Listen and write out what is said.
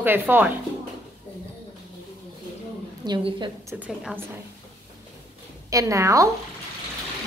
Okay, four. Yeah, we could to take outside. And now.